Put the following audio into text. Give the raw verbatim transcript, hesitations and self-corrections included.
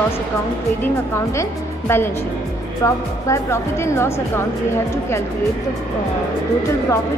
Loss account, trading account and balance sheet. Prof- by profit and loss account, we have to calculate the uh, total profit.